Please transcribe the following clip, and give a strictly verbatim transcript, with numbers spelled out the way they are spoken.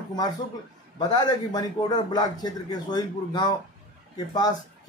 कुमार शुक्ल। बता दें कि बनीकोडर ब्लॉक क्षेत्र के सोहिलपुर गांव के पास।